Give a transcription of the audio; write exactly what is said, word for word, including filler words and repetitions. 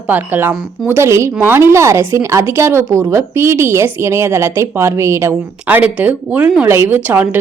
பார்க்கலாம். முதலில் மாநில அரசின் அதிகாரப்பூர்வ பிடிஎஸ் இணையதளத்தை பார்வையிடவும். அடுத்து உள்நுழைவு சான்று.